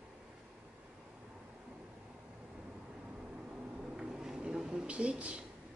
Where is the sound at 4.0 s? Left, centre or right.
Centre.